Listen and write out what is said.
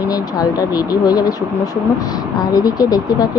ঝালটা রেডি হয়ে যাবে শুকনো শুকনো। আর এদিকে দেখতে পাচ্ছ।